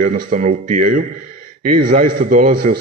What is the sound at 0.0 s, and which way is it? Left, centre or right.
A man's voice, right.